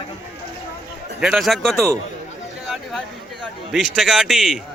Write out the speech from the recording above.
Data শাক কত? 20 টাকা আটি।